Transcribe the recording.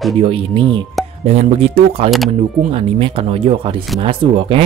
Video ini. Dengan begitu kalian mendukung anime Kanojo Okarishimasu, oke?